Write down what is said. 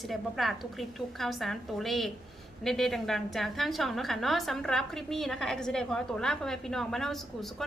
สิได้บ่พลาดทุกคลิปทุกข่าวสารตัวเลขเด็ดๆดังๆ จากทางช่องเนาะค่ะเนาะ สำหรับคลิปนี้นะคะ แอดก็สิได้ขอตัวลาพ่อแม่พี่น้องบ้านเฮาสุขุสุขคน